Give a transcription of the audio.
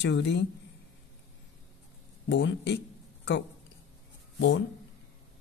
Trừ đi 4x cộng 4.